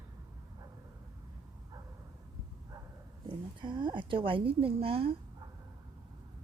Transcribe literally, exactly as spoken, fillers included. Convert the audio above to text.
เดี๋ยวนะคะ อาจจะไหวนิดนึงนะ